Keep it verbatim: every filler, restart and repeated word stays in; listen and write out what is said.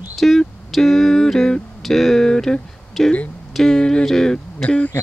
Do, do, do, do, do, do, do, do, do.